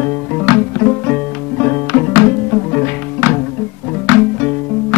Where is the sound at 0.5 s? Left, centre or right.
Centre.